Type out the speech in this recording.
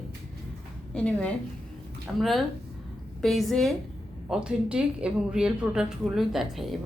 Anyway, আমরা পেজে authentic এবং রিয়েল প্রোডাক্টগুলোই দেখাই। এবং